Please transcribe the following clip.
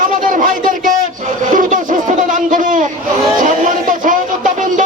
আমাদের ভাইদেরকে দ্রুত সুস্থতা দান করুক। সম্মানিত সহযোদ্ধাবৃন্দ।